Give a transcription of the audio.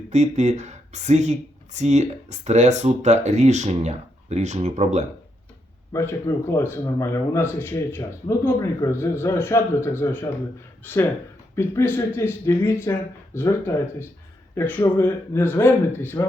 Психіці, стресу та рішенню проблем. Бачиш, як ми вклалися нормально, у нас ще є час. Ну, добренько, заощадили, так заощадили. Все. Підписуйтесь, дивіться, звертайтесь. Якщо ви не звернетесь, вам.